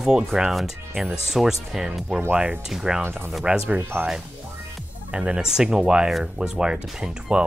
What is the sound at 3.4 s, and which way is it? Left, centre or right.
Speech, centre.